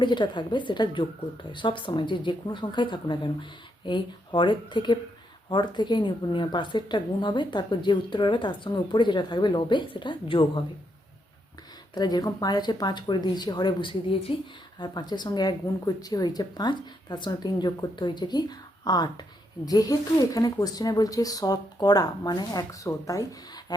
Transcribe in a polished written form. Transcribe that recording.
যেটা থাকবে সেটা যোগ করতে হয় সব সময়, যে যে কোনো সংখ্যাই থাকুক না কেন, এই হর থেকে পাশেরটা গুণ হবে, তারপর যে উত্তর হবে তার সঙ্গে উপরে যেটা থাকবে লবে সেটা যোগ হবে। তাহলে যেরকম 5 আছে 5 করে দিয়েছি, হরে বসিয়ে দিয়েছি, আর 5-এর সঙ্গে 1 গুণ করছি হয়েছে 5, তার সঙ্গে 3 যোগ করতে হয়েছে কি 8। যেহেতু এখানে কোশ্চেনে বলছে শতকরা মানে 100, তাই।